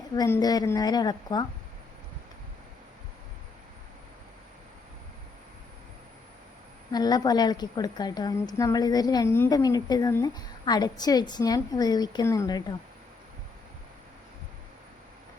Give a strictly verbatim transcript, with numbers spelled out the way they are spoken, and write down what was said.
വെന്ത് വരുന്നവരെ ഇളക്കുക. നല്ല പോലെ ഇളക്കി കൊടുക്കുക കേട്ടോ. എന്നിട്ട് നമ്മളിതൊരു രണ്ട് മിനിറ്റ് ഇതൊന്ന് അടച്ച് വെച്ച് ഞാൻ വേവിക്കുന്നുണ്ട് കേട്ടോ.